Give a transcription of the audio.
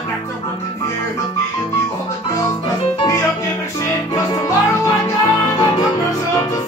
After working here, he'll give you all the drugs, 'cause he don't give a shit, 'cause tomorrow I got a commercial to